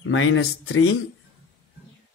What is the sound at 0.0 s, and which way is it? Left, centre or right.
Speech, left.